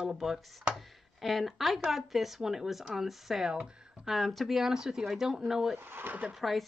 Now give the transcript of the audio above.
Little Books. And I got this when it was on sale. To be honest with you, I don't know what the price.